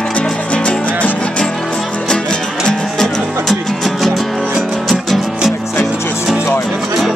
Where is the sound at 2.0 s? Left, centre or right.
Left.